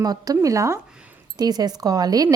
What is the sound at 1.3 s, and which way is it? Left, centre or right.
Speech, right.